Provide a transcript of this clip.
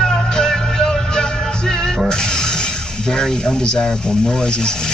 Or very undesirable noises.